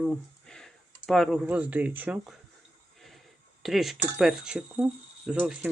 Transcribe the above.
Пару гвоздичок, трішки перчику, зовсім.